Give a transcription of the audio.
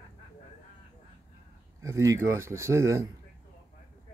Hopefully you guys can see that.